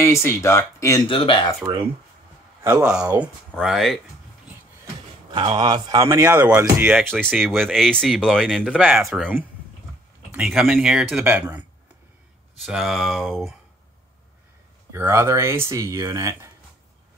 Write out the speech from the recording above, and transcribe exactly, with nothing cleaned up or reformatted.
A C duct into the bathroom. Hello, right? How off, how many other ones do you actually see with A C blowing into the bathroom? And you come in here to the bedroom. So your other A C unit.